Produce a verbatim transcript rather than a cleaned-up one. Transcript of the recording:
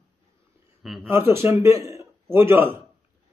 Hı hı. Artık sen bir koca al.